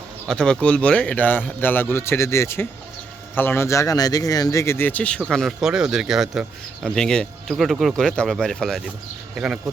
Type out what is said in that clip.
অথবা কুল ভরে এটা ডালাগুলো ছেড়ে দিয়েছি, ফালানোর জায়গা নাই দেখে এখানে রেখে দিয়েছি। শুকানোর পরে ওদেরকে হয়তো ভেঙে টুকরো টুকরো করে তারপরে বাইরে ফেলাই দিব। এখানে।